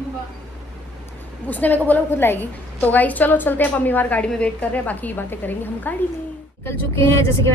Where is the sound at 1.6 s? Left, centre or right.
Centre.